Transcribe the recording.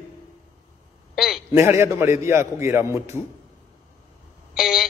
Nĩ harĩ andũ marĩthiaga kũgĩra mũtu.